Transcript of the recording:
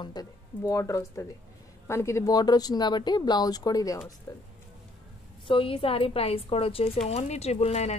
ఉంటుంది, బార్డర్ వస్తుంది మనకి. ఇది బార్డర్ వచ్చింది కాబట్టి బ్లౌజ్ కూడా ఇదే వస్తుంది. సో ఈ శారీ ప్రైస్ కూడా వచ్చేసి ఓన్లీ 999.